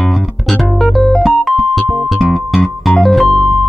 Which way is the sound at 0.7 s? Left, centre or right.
Centre.